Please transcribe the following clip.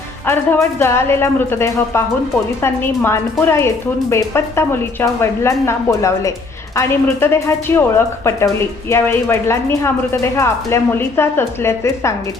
अर्धवट जळालेला मृतदेह पाहून पोलिसांनी मानपुरा येथून बेपत्ता मुलीच्या वडिलांना बोलावले आणि मृतदेहाची ओळख पटवली. यावेळी वडिलांनी हा मृतदेह आपल्या मुलीचाच असल्याचे सांगितले.